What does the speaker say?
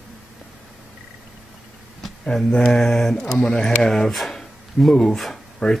And then I'm going to have move right